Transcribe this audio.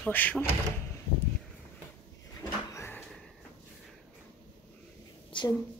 Що? Це.